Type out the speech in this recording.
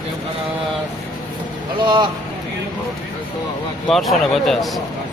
1250.